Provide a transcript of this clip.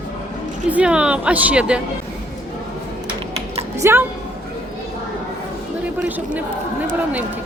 Взяв. А ще де? Взяв? Бери, бери, щоб не вронив.